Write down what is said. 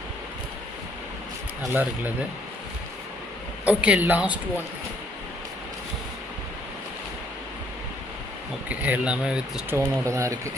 நல்லா இருக்குல்ல இது? Okay, last one. Okay, எல்லாமே வித் ஸ்டோனோட தான் இருக்குது.